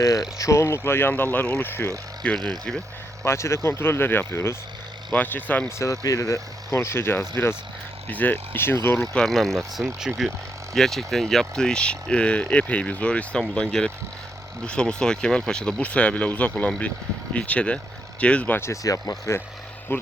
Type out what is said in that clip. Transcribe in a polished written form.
Çoğunlukla yan dallar oluşuyor gördüğünüz gibi. Bahçede kontroller yapıyoruz. Bahçe sahibi Sedat Bey ile de konuşacağız. Biraz bize işin zorluklarını anlatsın. Çünkü gerçekten yaptığı iş epey bir zor. İstanbul'dan gelip Bursa Mustafa Kemal Paşa'da, Bursa'ya bile uzak olan bir ilçede ceviz bahçesi yapmak ve burada